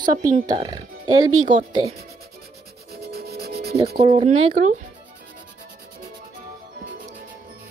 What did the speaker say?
A pintar el bigote de color negro.